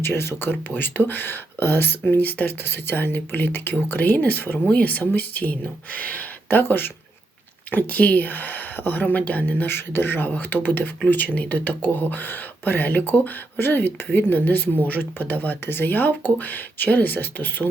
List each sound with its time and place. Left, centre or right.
0.0 s speech: left
6.5 s speech: left
7.7 s speech: left